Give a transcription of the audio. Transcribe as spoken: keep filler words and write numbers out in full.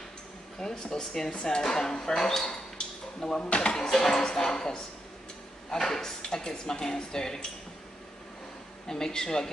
Okay, let's go skin side down first. No, I'm gonna put these things down 'cause I get, I get my hands dirty. And make sure I get